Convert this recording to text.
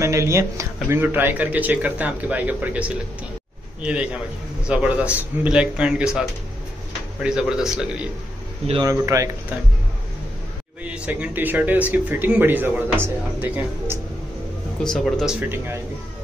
मैंने लिए, अभी इनको ट्राई करके चेक करते हैं आपके भाई के ऊपर कैसी लगती हैं। ये देखें भाई, ज़बरदस्त ब्लैक पैंट के साथ बड़ी ज़बरदस्त लग रही है। ये दोनों भी ट्राई करते हैं। भाई ये second T shirt है, इसकी फिटिंग बड़ी ज़बरदस्त है यार, देखें बिल्कुल ज़बरदस्त फिटिंग आएगी।